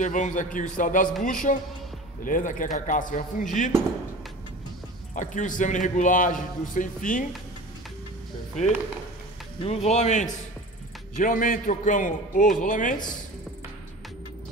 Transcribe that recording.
Observamos aqui o estado das buchas, beleza? Aqui a carcaça ferro fundido. Aqui o sistema de regulagem do sem fim, perfeito. E os rolamentos. Geralmente trocamos os rolamentos.